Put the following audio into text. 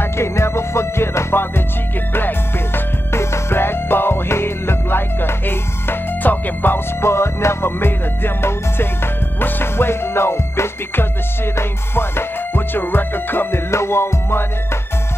I can't never forget about that cheeky black bitch. Bitch, black bald head look like a eight. Talking about Spud, never made a demo tape. What you waiting on, bitch? Because the shit ain't funny. What your record come to low on money?